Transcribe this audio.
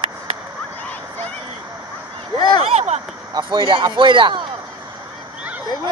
Dale, Juanpi. Afuera, afuera.